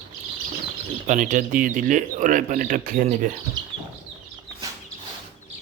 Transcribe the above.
পানিটা দিয়ে দিলে ওরা এই পানিটা খেয়ে নেবে।